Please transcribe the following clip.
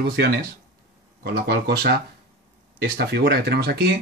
Distribuciones, con la cual cosa esta figura que tenemos aquí.